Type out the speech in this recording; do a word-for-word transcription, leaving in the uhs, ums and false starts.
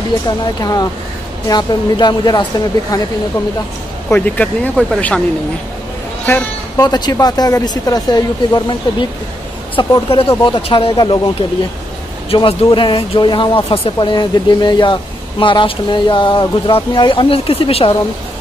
ये कहना है कि हाँ, यहाँ पे मिला मुझे, रास्ते में भी खाने पीने को मिला, कोई दिक्कत नहीं है, कोई परेशानी नहीं है। खैर बहुत अच्छी बात है, अगर इसी तरह से यूपी गवर्नमेंट पे भी सपोर्ट करे तो बहुत अच्छा रहेगा लोगों के लिए, जो मज़दूर हैं, जो यहाँ वहाँ फंसे पड़े हैं दिल्ली में या महाराष्ट्र में या गुजरात में या अन्य किसी भी शहरों में।